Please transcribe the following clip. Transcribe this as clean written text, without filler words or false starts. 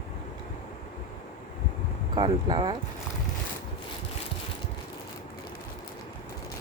Cornflour.